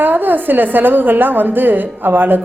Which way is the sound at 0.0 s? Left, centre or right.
Right.